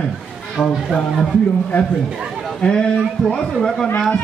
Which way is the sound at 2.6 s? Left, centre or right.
Left.